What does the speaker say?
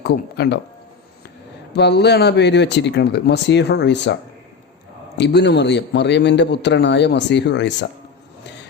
കണ്ടോ? അപ്പോൾ അള്ളയാണ് ആ പേര് വെച്ചിരിക്കുന്നത്, മസീഹു ഈസ ഇബ്നു മറിയം, മറിയമിന്റെ പുത്രനായ മസീഹു ഈസ.